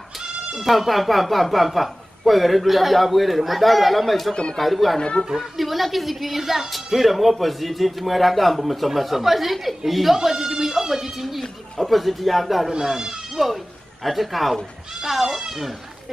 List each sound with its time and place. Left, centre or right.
0.7 s a man's voice: centre
5.2 s speech: left
5.6 s a man's voice: centre
12.8 s speech: centre
14.0 s a man's voice: centre
15.2 s speech: centre